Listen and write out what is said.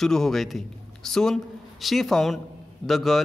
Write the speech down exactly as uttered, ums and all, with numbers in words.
शुरू हो गई थी। Soon she found the girl.